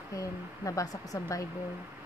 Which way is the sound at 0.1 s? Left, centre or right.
Left.